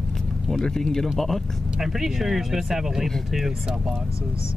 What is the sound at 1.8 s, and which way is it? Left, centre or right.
Speech, centre.